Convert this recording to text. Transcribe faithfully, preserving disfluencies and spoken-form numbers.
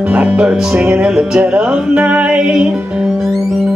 Blackbird singing in the dead of night.